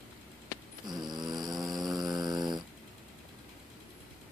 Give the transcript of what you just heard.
(no speech)